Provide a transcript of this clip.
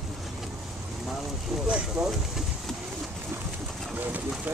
Mile and a quarter.